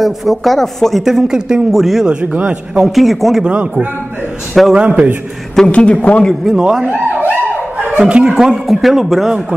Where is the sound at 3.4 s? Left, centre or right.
Right.